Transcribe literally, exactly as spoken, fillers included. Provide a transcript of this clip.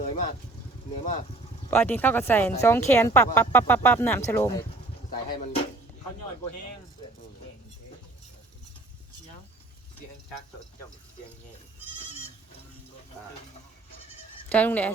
นื่อยมาก เหนื่อยมาก ปอดีเข้ากับใส่สองแขนปับปับปับปับปับน้ำชะโลม ใส่ให้มัน เขาย่อยบ่แห้ง ยัง เสียงชักสดจบเสียงเงี้ย ใจลงแหละ